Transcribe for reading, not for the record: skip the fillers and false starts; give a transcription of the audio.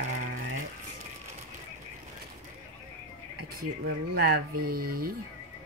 A cute little lovey.